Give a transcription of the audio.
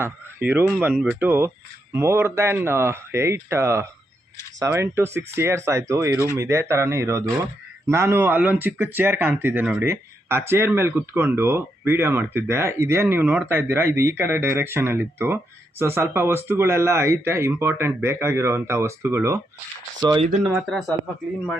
ಈ ರೂಮ್ ಬಂದ್ಬಿಟ್ಟು more than 7 to 6 years ಆಯಿತು ಈ ರೂಮ್ ಇದೇ ಥರನೇ ಇರೋದು. ನಾನು ಅಲ್ಲೊಂದು ಚಿಕ್ಕ ಚೇರ್ ಕಾಣ್ತಿದ್ದೆ ನೋಡಿ, ಆ ಚೇರ್ ಮೇಲೆ ಕುತ್ಕೊಂಡು ವಿಡಿಯೋ ಮಾಡ್ತಿದ್ದೆ. ಇದೇನು ನೀವು ನೋಡ್ತಾ ಇದ್ದೀರಾ, ಇದು ಈ ಕಡೆ ಡೈರೆಕ್ಷನಲ್ಲಿತ್ತು. ಸೊ ಸ್ವಲ್ಪ ವಸ್ತುಗಳೆಲ್ಲ ಐತೆ, ಇಂಪಾರ್ಟೆಂಟ್ ಬೇಕಾಗಿರುವಂಥ ವಸ್ತುಗಳು. ಸೊ ಇದನ್ನು ಮಾತ್ರ ಸ್ವಲ್ಪ ಕ್ಲೀನ್ ಮಾಡಿ.